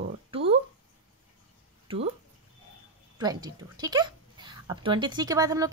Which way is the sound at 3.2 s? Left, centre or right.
Centre.